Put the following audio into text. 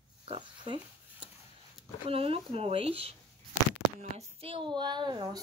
Café. Bueno, uno como veis, no es igual, no.